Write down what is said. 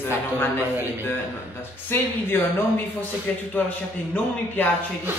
Non manda i feed. Se il video non vi fosse piaciuto lasciate non mi piace.